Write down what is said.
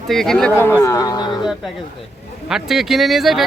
থেকে কিনলে কম আছে। প্যাকেজ দেয়। হাট থেকে কিনে নিয়ে যায়।